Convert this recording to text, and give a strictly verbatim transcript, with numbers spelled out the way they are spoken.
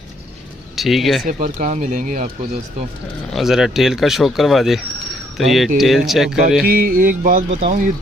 ठीक है। ऐसे पर कहाँ मिलेंगे आपको दोस्तों। और ज़रा टेल का शौक करवा दे तो ये टेल चेक करें। बाकी एक बात बताऊं, ये।